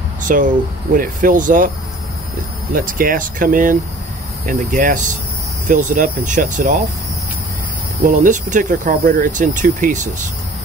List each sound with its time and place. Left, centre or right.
0.2 s speech: right
2.7 s speech: right
8.1 s speech: right